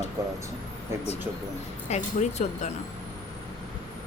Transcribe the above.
করা আছে, 1 ভরি 14 আনা। 1 ভরি 14 আনা।